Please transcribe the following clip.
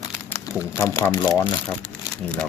ถุงทำความร้อนนะครับ นี่เรา